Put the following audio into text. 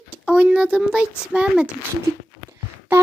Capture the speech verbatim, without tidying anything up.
Oynadığımda hiç beğenmedim. Çünkü.